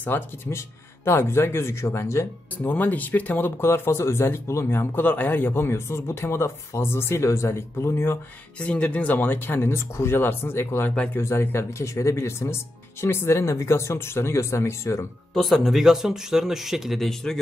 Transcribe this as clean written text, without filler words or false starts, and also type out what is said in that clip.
Saat gitmiş. Daha güzel gözüküyor bence. Normalde hiçbir temada bu kadar fazla özellik bulunmuyor. Yani bu kadar ayar yapamıyorsunuz. Bu temada fazlasıyla özellik bulunuyor. Siz indirdiğiniz zaman da kendiniz kurcalarsınız. Ek olarak belki özellikleri de keşfedebilirsiniz. Şimdi sizlere navigasyon tuşlarını göstermek istiyorum. Dostlar, navigasyon tuşlarını da şu şekilde değiştiriyor.